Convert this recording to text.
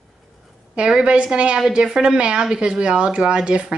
Everybody's going to have a different amount because we all draw different.